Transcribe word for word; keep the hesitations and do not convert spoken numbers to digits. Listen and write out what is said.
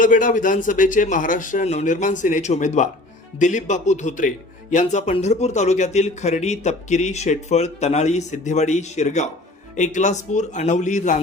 मंगळवेढा विधानसभेचे महाराष्ट्र नवनिर्माण सेनेचे उमेदवार दिलीप बापू धोत्रे यांचा पंढरपूर तालुक्यातील खर्डी, तपकिरी, शेटफळ, तनाळी, सिद्धेवाडी, शिरगाव, एकलासपूर, अनवली, रांग.